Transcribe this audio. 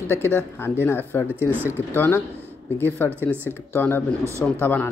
ده كده عندنا فردتين السلك بتوعنا، بنجيب فردتين السلك بتوعنا بنقصهم طبعا.